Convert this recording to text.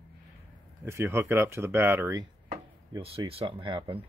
If you hook it up to the battery, you'll see something happen.